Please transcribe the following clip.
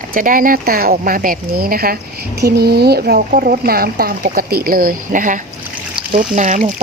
จะได้หน้าตาออกมาแบบนี้นะคะ ทีนี้เราก็รดน้ำตามปกติเลยนะคะ รดน้ำลงไป